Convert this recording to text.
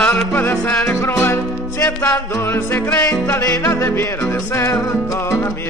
Puede ser cruel, si es tan dulce, cristalina, debiera de ser toda miel.